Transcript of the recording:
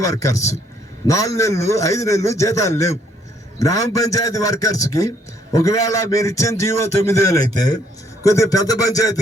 Workers 4 నెలలు 5 నెలలు జీతాలు లేవు. గ్రామ పంచాయతీ వర్కర్స్కి ఒకవేళ మీరు ఇచ్చిన జీవో 9,000 అయితే కొద్దిగా పెద్ద పంచాయతీ.